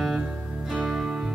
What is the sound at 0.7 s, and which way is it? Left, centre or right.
Music, centre.